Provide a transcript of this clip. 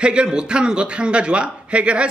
해결 못하는 것 한 가지와 해결할